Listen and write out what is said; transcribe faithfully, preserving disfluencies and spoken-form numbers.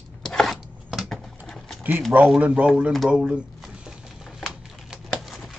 Keep rolling, rolling, rolling.